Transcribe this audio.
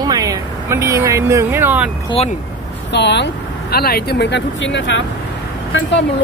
ใหม่มันดียังไงหนึ่งแน่นอนทนสองอะไหล่จะเหมือนกันทุกชิ้นนะครับ ท่านซ่อม